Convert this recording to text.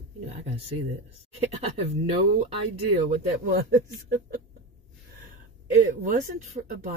You know, I gotta see this. I have no idea what that was. It wasn't a